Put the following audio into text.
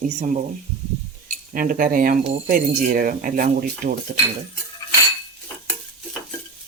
ഈ സംഭവം 2 കരയാമ്പൂ, പെരിഞ്ചീരകം എല്ലാം കൂടി ഇട്ട് കൊടുത്തിട്ടുണ്ട്.